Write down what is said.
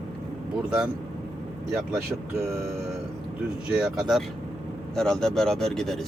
Buradan yaklaşık Düzce'ye kadar herhalde beraber gideriz.